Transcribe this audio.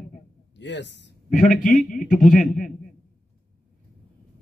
বিষয়টা কি একটু বুঝেন।